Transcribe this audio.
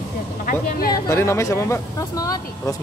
Makasih ya, Mbak. Tadi namanya siapa, Mbak? Rosmawati.